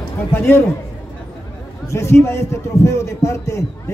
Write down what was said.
Compañero, reciba este trofeo de parte de